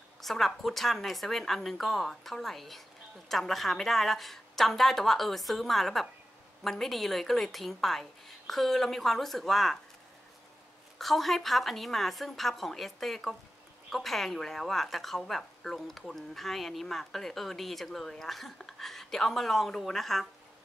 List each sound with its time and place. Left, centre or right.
0.2 s a woman's voice: centre
11.0 s a woman's voice: centre